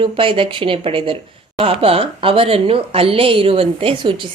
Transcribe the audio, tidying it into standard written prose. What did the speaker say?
ರೂಪಾಯಿ ದಕ್ಷಿಣೆ ಪಡೆದರು. ಬಾಬಾ ಅವರನ್ನು ಅಲ್ಲೇ ಇರುವಂತೆ ಸೂಚಿಸಿದರು.